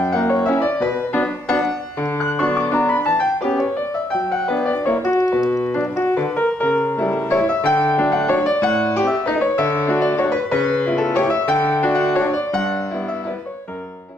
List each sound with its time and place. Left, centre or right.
0.0 s music: centre
5.5 s piano: left
6.4 s music: centre
8.5 s music: left